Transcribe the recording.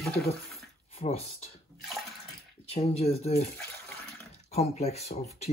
Look at the frost. It changes the complex of tea.